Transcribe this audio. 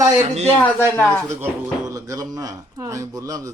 এটি দেখা যায় না। তোমাদের সাথে গল্প করে বললাম গেলাম না, আমি বললাম যে।